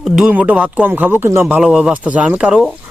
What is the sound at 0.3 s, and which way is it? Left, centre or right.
Speech, centre.